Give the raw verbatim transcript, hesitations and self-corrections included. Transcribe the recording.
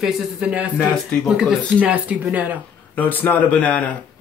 Face, this is a nasty, nasty Look at this nasty banana. No, it's not a banana.